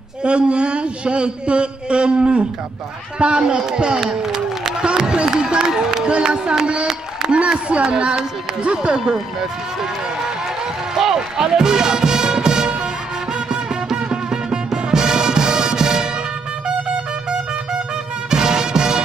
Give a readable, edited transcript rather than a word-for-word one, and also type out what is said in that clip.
Et j'ai été élue par mes pairs comme présidente de l'Assemblée nationale du Togo. Merci Seigneur. Oh, alléluia.